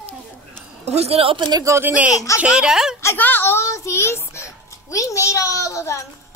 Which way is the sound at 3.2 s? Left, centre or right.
Left.